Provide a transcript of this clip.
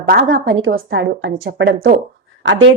బాగా పనికి వస్తాడు అని చెప్పడంతో అదే.